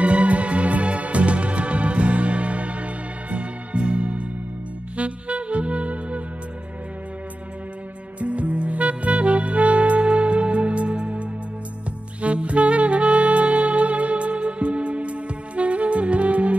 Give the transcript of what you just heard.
(no speech)